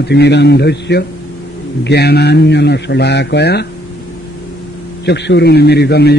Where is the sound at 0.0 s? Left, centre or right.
Left.